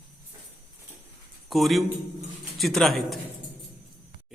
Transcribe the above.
कोरीव चित्र आहेत.